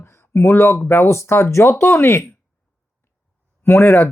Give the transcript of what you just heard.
মূলক ব্যবস্থা যত নিন, মনে রাখবেন।